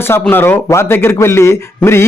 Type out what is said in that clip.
shop ఉన్నారో వారి దగ్గరికి వెళ్ళి మీరు ఈ